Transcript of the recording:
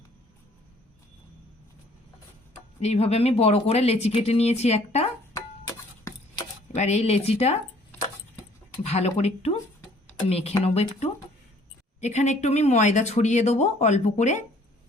এইভাবে আমি বড় করে লেচি কেটে নিয়েছি একটা। এবার এই লেচিটা ভালো করে একটু মেখে নেবো একটু। এখানে একটু আমি ময়দা ছড়িয়ে দেবো অল্প করে।